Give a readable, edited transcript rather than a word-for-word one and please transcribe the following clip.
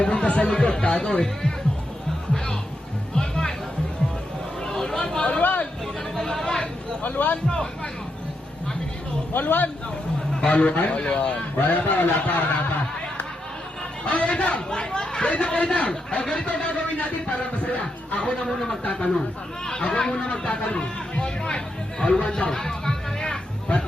Pupunta sa likod, tago eh. All one! All one! All one! All one? All one. Wala pa, wala pa, wala pa. Oh, wait lang! Wait lang, wait lang! O, ganito gagawin natin para masaya. Ako na muna magtatanong. Ako muna magtatanong. All one daw.